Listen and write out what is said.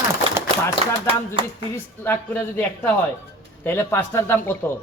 পাঁচটার দাম যদি 30 লাখ করে যদি একটা হয়, তাহলে পাঁচটার দাম কত?